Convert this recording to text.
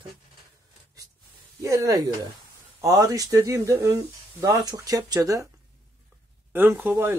İşte yerine göre. Ağır iş dediğimde daha çok kepçede ön kovayla.